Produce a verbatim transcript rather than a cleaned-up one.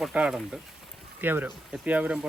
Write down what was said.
പൊട്ടാടുണ്ട്. എത്തിയാപുരം. എത്തിയാപുരം.